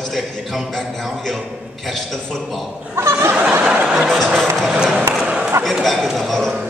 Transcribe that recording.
State, you come back downhill, catch the football. You go score a touchdown. Get back in the huddle.